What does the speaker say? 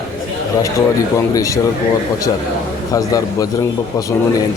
राष्ट्रवादी काँग्रेस शरद पवार पक्षात खासदार बजरंग बाप्पा सोनवणे यांच्या.